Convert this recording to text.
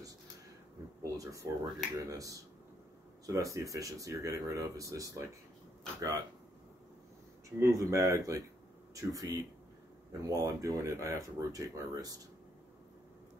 Bullets are forward, you're doing this. So that's the efficiency you're getting rid of, is this, like, I've got to move the mag like 2 feet, and while I'm doing it, I have to rotate my wrist.